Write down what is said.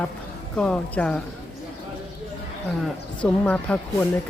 ก็จะ สมมาพาควรใน